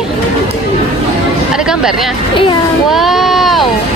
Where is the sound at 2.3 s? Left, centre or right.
Centre.